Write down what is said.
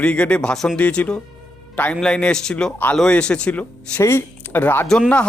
ব্রিগেডে ভাষণ দিয়েছিল, টাইমলাইনে এসেছিল, আলোয় এসেছিল। সেই রাজন্যা।